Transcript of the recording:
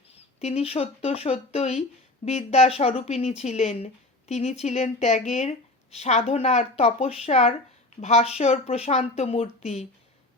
তিনি সত্য সত্যই বিদ্যা স্বরূপিণী ছিলেন। তিনি ছিলেন ত্যাগের, সাধনার, তপস্যার ভাস্বর প্রশান্ত মূর্তি।